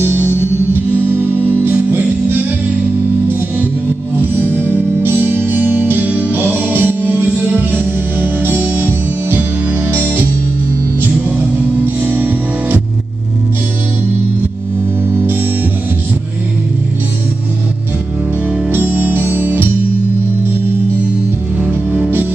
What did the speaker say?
When you think it won't be long. Oh, is it raining at your house like it's raining in mine?